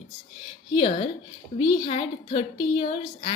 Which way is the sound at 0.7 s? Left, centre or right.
Left.